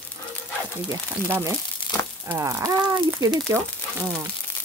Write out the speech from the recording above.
이게 한 다음에 이렇게 됐죠?